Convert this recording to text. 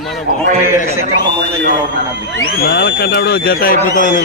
37 సెకండ్ల ముందంజలో ఉన్నది. నాలుగు కంటే జత అయిపోతుంది.